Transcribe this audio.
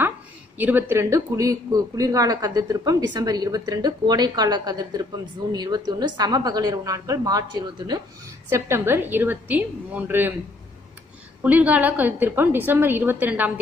22, குளிர்கால கதிர் திருப்பம் டிசம்பர் 22, கோடைக்கால கதிர் திருப்பம் ஜூன் 21, சம பகலிரவு நாட்கள் மார்ச் 21, செப்டம்பர் 23. குளிர்கால கதிர் திருப்பம் டிசம்பர் 22ஆம்.